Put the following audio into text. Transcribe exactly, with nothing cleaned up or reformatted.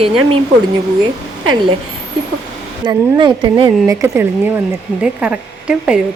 കഴിഞ്ഞാൽ മീൻ പൊടിഞ്ഞു പോവേ. കണ്ടില്ലേ, ഇപ്പോൾ നന്നായിട്ട് തന്നെ എണ്ണയൊക്കെ തെളിഞ്ഞ് വന്നിട്ടുണ്ട്. കറക്റ്റ് പരുവ.